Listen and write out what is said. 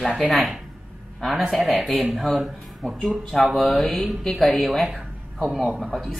Là cây này. Đó, nó sẽ rẻ tiền hơn một chút so với cái cây EOS 01 mà có chữ.